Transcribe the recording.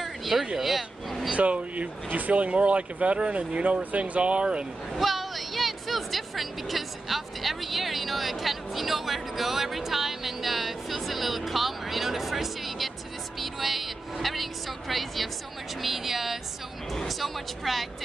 Third year. Yeah. Mm-hmm. So you feeling more like a veteran and you know where things are? And well, yeah, it feels different because after every year, you know, it kind of, you know where to go every time, and it feels a little calmer. You know, the first year you get to the Speedway, everything's so crazy. You have so much media, so much practice.